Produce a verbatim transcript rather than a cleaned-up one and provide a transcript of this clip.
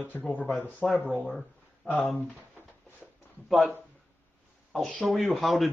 to go over by the slab roller. Um, but I'll show you how to